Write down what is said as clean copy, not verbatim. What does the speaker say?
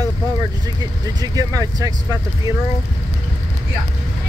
Brother Palmer, did you get my text about the funeral? Yeah.